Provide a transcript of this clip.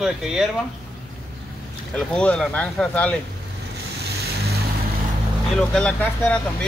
De que hierva, el jugo de la naranja sale. Y lo que es la cáscara también.